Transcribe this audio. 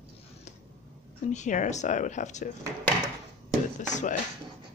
In here, so I would have to do it this way.